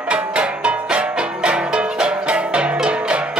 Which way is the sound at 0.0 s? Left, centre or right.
Right.